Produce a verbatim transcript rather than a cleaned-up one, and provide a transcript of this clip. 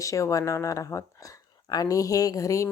शेव बनवणार आहोत आणि हे घरी.